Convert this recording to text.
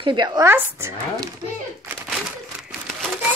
Køber jeg ost. Ja.